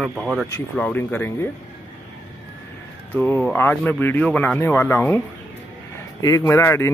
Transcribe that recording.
बहुत अच्छी फ्लावरिंग करेंगे। तो आज मैं वीडियो बनाने वाला हूँ। एक मेरा।